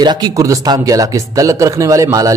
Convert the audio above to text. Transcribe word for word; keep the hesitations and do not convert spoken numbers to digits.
Iraqi Kurdistan के इलाके से ताल्लुक़ रखने वाले माला।